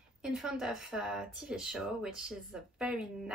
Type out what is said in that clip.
In front of a TV show, which is a very